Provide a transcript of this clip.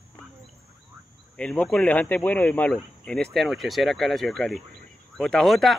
El moco del elefante es bueno o es malo en este anochecer acá en la ciudad de Cali. JJ.